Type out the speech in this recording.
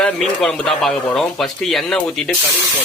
மீன் குழம்பு தான் பார்க்க போறோம். ஃபர்ஸ்ட் எண்ணெய் ஊத்திட்டு கடுகு.